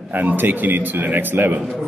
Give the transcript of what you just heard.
And taking it to the next level.